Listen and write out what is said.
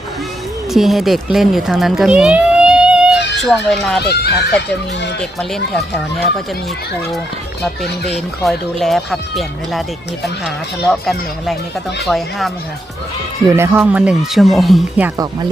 ที่ให้เด็กเล่นอยู่ทางนั้นก็มี ช่วงเวลาเด็กพักก็จะมีเด็กมาเล่นแถวๆเนี้ยก็จะมีครูมาเป็นเวรคอยดูแลผลัดเปลี่ยนเวลาเด็กมีปัญหาทะเลาะกันหรืออะไรนี่ก็ต้องคอยห้ามค่ะ อยู่ในห้องมา1 ชั่วโมง อยากออกมา